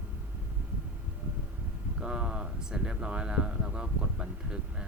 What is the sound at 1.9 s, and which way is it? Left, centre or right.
Speech, centre.